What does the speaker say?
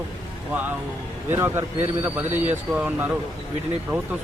వేరొకరి పేరు మీద బదిలీ చేసుకో ఉన్నారు. వీటిని ప్రభుత్వం.